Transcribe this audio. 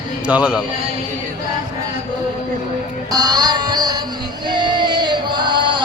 झाला झाला.